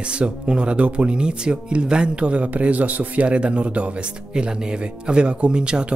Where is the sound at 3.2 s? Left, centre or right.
Right.